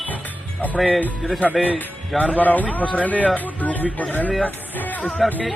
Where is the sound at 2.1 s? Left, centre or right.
Left.